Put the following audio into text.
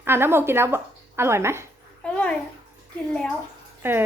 อ่ะน้ำโมกินแล้วอร่อยไหม อร่อยอะกินแล้ว เออ